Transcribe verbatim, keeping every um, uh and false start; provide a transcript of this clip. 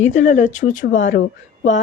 వీధులలో చూచువారు.